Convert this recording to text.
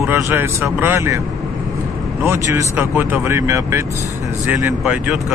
Урожай собрали, но через какое-то время опять зелень пойдет.